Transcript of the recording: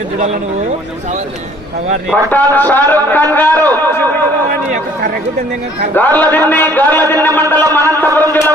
పఠాన్ షారుఖ్ ఖాన్ గారు, గార్లదిన్నె మండలం, అనంతపురం జిల్లా.